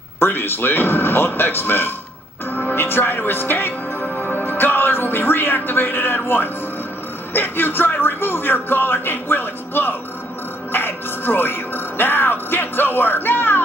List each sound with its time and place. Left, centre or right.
0.2 s speech: left
4.0 s music: left
7.3 s speech: left
10.7 s music: left